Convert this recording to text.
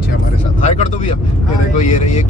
हमारे साथ। हाय कर दो भैया। ये देखो ये रही एक।